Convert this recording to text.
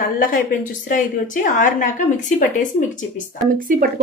నల్లగా అయిపోయింది చూస్తారా. ఇది వచ్చి ఆరినాక మిక్సీ పట్టేసి మీకు చూపిస్తాను. మిక్సీ పట్టుకు.